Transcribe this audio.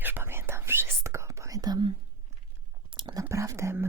Już pamiętam wszystko. Pamiętam naprawdę.